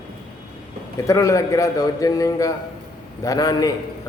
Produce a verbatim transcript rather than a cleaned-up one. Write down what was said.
ఇతరుల దగ్గర దౌర్జన్యంగా ధనాన్ని.